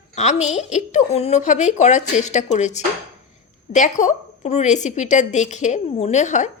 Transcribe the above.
আমি একটু অন্যভাবেই করার চেষ্টা করেছি। দেখো, পুরো রেসিপিটা দেখে মনে হয়।